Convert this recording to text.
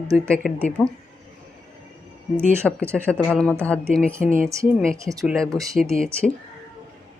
2 packet দিব। দিয়ে সব কিছু একসাথে ভালো মতো হাত দিয়ে মেখে নিয়েছি, মেখে চুলায় বসিয়ে দিয়েছি।